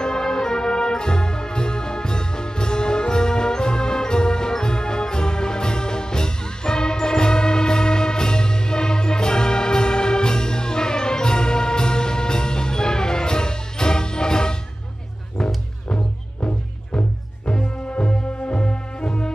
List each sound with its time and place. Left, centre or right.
0.0 s music: left
16.3 s music: left
17.5 s music: left